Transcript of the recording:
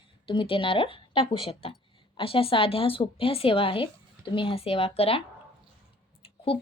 तुम्ही ते नारळ टाकू शकता. अशा साध्या सोप्या सेवा आहेत, तुम्ही ह्या सेवा करा. खूप.